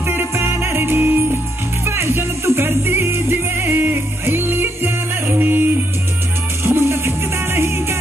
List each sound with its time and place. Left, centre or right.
0.0 s music: right
6.6 s music: right